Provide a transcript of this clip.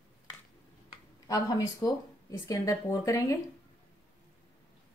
अब हम इसको इसके अंदर पोर करेंगे।